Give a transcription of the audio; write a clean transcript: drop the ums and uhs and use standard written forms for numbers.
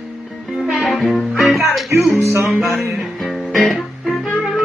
I gotta use somebody.